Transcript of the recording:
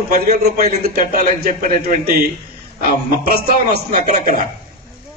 10,000 రూపాయలు ఎందుకు కట్టాలని చెప్పినటువంటి ప్రస్తావన వస్తుంది అక్కడక్కడ.